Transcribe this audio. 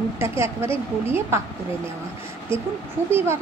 গুড়টাকে একেবারে গলিয়ে পাক করে নেওয়া। দেখুন খুবই।